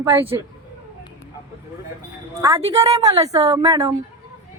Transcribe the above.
पाहिजे. अधिकार आहे मला सर, मॅडम.